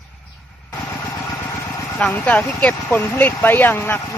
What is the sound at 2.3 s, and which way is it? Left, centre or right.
Speech, left.